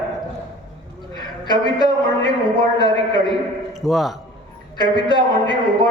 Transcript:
कविता म्हणजे उमलणारी कळी. वा. कविता म्हणजे.